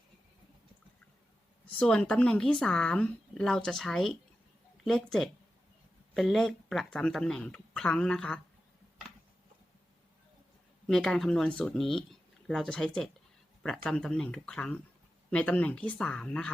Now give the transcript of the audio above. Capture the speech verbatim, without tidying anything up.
ส่วนตำแหน่งที่ สาม เราจะใช้ เลข เจ็ด เป็นเลขประจำตำแหน่งทุกครั้งนะคะ ในการคำนวณสูตรนี้เราจะใช้ เจ็ด ประจำตำแหน่งทุกครั้ง ในตำแหน่งที่ สาม นะคะ